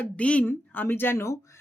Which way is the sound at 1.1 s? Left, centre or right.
Left.